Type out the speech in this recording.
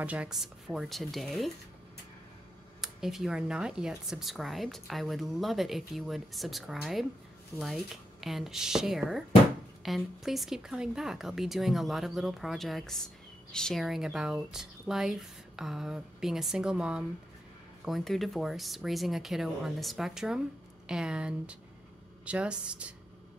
Projects for today. If you are not yet subscribed, I would love it if you would subscribe, like, and share. And please keep coming back. I'll be doing a lot of little projects, sharing about life, being a single mom, going through divorce, raising a kiddo on the spectrum, and just